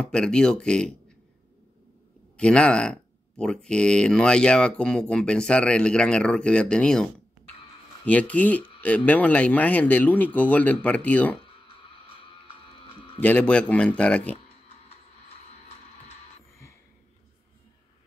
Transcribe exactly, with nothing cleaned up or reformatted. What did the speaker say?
Perdido que, que nada, porque no hallaba cómo compensar el gran error que había tenido. Y aquí eh, vemos la imagen del único gol del partido. Ya les voy a comentar aquí.